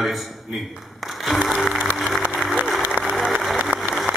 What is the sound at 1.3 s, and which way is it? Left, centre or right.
Music, centre.